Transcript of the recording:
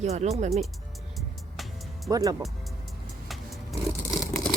หยอดลงแบบนี้ เบิดแล้วบ่